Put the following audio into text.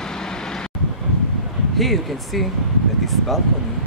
Here you can see that this balcony